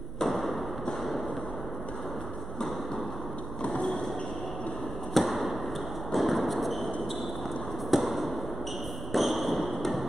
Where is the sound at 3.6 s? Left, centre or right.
Left.